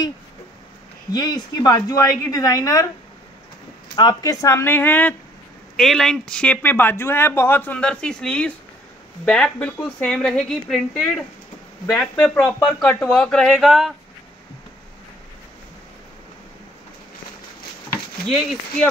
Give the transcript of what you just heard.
ये इसकी बाजू आएगी डिजाइनर, आपके सामने है, ए लाइन शेप में बाजू है, बहुत सुंदर सी स्लीव्स, बैक बिल्कुल सेम रहेगी प्रिंटेड, बैक पे proper cut work रहेगा। ये इसकी।